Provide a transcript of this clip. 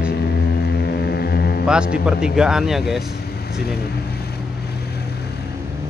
Pas di pertigaannya guys, sini nih.